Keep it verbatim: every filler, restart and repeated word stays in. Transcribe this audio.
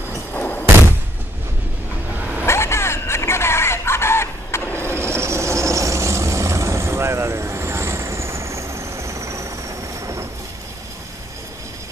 なかなか捉えられないな。